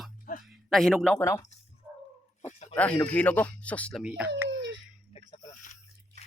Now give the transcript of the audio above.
Na hinog na ako kanaw. Ah, hinog-hinog oh. Sus, lami ah.